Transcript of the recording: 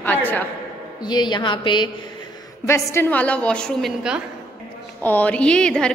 अच्छा, ये यहाँ पे वेस्टर्न वाला वॉशरूम इनका, और ये इधर।